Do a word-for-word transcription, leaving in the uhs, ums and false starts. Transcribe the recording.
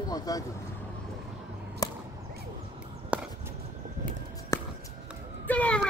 One, thank you. Get over.